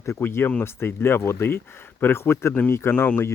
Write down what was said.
Ємностей для води, переходьте на мій канал на